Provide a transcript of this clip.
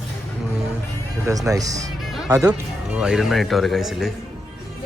It is nice. ಅದು iron man ಇಟ್ಟವ್ರೆ guys ಇಲ್ಲಿ.